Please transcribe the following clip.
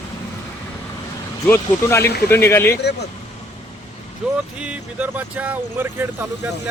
ज्योत कुठून आली आणि कुठून निघाली? ज्योत ही विदर्भाच्या उमरखेड तालुक्यातल्या.